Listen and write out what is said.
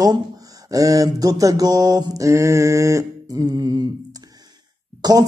Do tego.